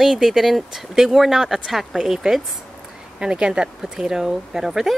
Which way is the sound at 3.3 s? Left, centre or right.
Right.